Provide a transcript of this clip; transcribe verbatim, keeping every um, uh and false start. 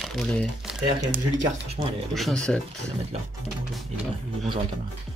Pour les D'ailleurs, il y a une jolie carte, franchement, elle est prochains sets. Je vais la mettre là. Bonjour, il est, il est bonjour à la caméra.